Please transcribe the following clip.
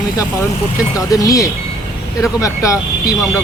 ভূমিকা পালন করছেন তাদের নিয়ে এরকম একটা টিম আমরা।